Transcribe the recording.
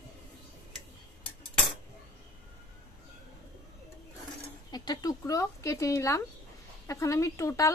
একটা টুকরো কেটে নিলাম। এখন আমি টোটাল